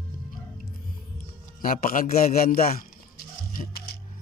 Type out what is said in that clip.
Napakaganda.